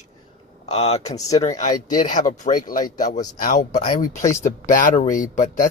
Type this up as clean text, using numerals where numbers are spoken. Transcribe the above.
Considering I did have a brake light that was out, but I replaced the battery, but